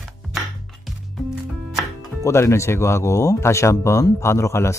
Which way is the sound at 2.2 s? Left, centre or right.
Centre.